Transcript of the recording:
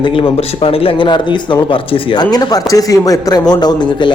എന്തെങ്കിലും മെമ്പർഷിപ്പ് ആണെങ്കിൽ അങ്ങനെ ആയിരുന്നു നമ്മൾ പർച്ചേസ് ചെയ്യുക. അങ്ങനെ പർച്ചേസ് ചെയ്യുമ്പോൾ എത്ര എമൗണ്ട് ആവും നിങ്ങൾക്ക്.